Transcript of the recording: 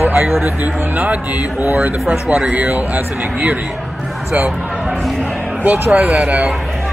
I ordered the unagi, or the freshwater eel, as a nigiri. So we'll try that out.